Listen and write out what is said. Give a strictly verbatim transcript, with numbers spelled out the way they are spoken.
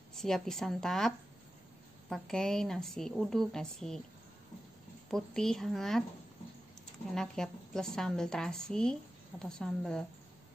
Siap disantap pakai nasi uduk, nasi putih hangat, enak ya, plus sambal terasi atau sambal.